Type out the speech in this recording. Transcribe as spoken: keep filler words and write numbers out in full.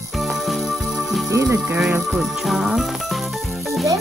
You did a very good job.